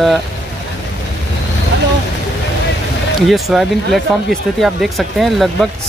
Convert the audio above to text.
ये soybean platform की स्थिति आप देख सकते हैं। लगभग